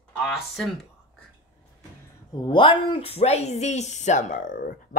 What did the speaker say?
Awesome book. One Crazy Summer.